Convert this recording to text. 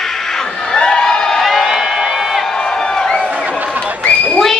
We